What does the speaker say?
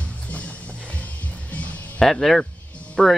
That there pretty